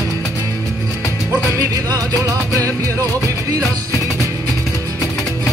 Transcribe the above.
Porque mi vida yo la prefiero vivir así.